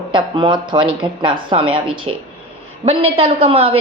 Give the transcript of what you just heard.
ટપ મોત થવાની ઘટના સામે આવી છે. બંને તાલુકામાં આવેલ.